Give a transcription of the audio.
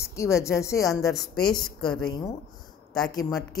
इसकी वजह से अंदर स्पेस कर रही हूँ ताकि मटकी।